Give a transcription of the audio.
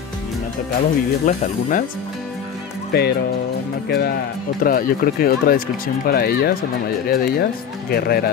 Y me ha tocado vivirlas algunas, pero no queda otra, yo creo que otra descripción para ellas, o la mayoría de ellas, guerreras.